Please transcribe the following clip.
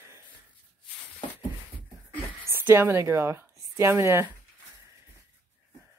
Stamina, girl. Stamina.